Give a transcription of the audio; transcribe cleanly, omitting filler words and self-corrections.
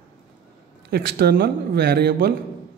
External variable.